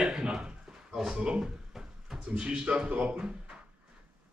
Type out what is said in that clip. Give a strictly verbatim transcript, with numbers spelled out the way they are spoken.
Genau. Außenrum. Zum Schießstand droppen.